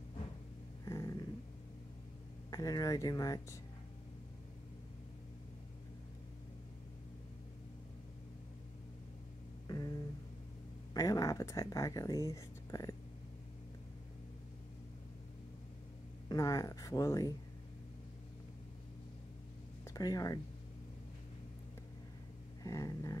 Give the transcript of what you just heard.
And I didn't really do much. I got my appetite back at least, but not fully. It's pretty hard. And